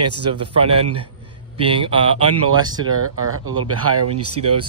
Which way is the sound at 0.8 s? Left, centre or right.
Right.